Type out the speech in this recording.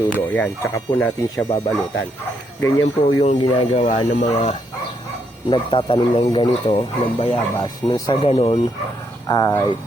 Dulo. Yan, tsaka po natin siya babalutan. Ganyan po yung ginagawa ng mga nagtatanim ng ganito, ng bayabas. Nang sa ganon ay